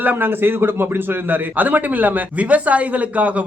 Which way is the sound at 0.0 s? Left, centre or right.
Right.